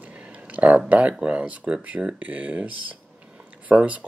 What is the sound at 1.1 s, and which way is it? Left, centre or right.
Speech, right.